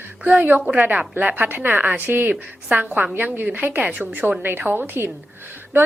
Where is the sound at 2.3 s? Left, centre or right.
Right.